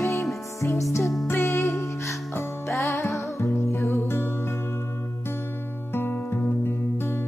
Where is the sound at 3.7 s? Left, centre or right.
Left.